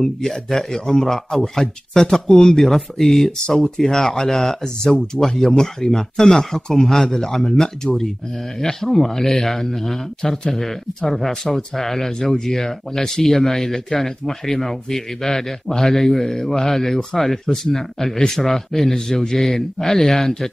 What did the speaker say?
لأداء عمرة أو حج، فتقوم برفع صوتها على الزوج وهي محرمة، فما حكم هذا العمل مأجورين؟ يحرم عليها أنها ترفع صوتها على زوجها، ولا سيما إذا كانت محرمة وفي عبادة، وهذا يخالف حسن العشرة بين الزوجين، عليها أن.